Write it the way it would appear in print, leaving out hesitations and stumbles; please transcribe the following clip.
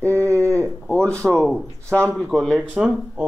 Also, sample collection.